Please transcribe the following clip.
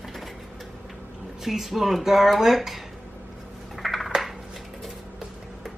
A teaspoon of garlic.